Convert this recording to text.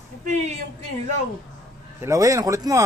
Hindi, yung kinilaw. Kilawin, ang kulit mo ah.